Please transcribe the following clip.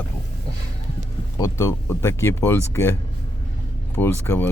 Oto o takie polska.